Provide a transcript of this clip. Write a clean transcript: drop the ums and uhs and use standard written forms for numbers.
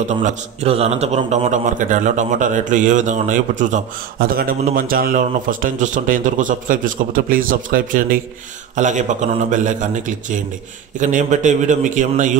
Gautam Lux. ఈరోజు అనంతపురం టమాటా market యార్డ్లో టమాటా రేట్లు ఏ విధంగా ఉన్నాయో ఇప్పుడు చూద్దాం. అంతకంటే ముందు మన ఛానల్ ఎవరైనా ఫస్ట్ టైం చూస్తుంటే ఇంతవరకు సబ్స్క్రైబ్ చేసుకోకపోతే ప్లీజ్ సబ్స్క్రైబ్ చేయండి. అలాగే పక్కన ఉన్న బెల్ ఐకాన్ని క్లిక్ చేయండి. ఇక నేను పెట్టే వీడియో మీకు ఏమన్నా.